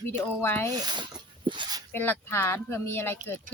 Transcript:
วิดีโอไว้ เป็นหลักฐานเผื่อมีอะไรเกิดขึ้น